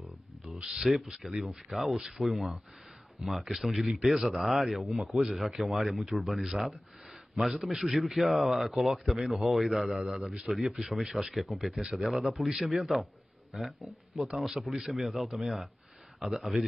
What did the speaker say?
Dos cepos que ali vão ficar, ou se foi uma questão de limpeza da área, alguma coisa, já que é uma área muito urbanizada. Mas eu também sugiro que coloque também no rol aí da vistoria, principalmente acho que é competência dela, da Polícia Ambiental, né? Vamos botar a nossa Polícia Ambiental também a verificar.